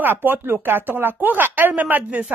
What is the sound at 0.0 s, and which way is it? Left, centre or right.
Speech, right.